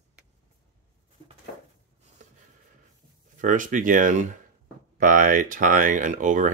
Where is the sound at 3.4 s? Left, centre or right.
Right.